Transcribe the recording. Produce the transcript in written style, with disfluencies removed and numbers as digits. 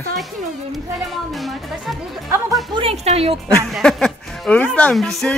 Sakin oluyorum. Kalem almıyorum arkadaşlar. Burada, ama bak bu renkten yok bende. O yüzden bir şey.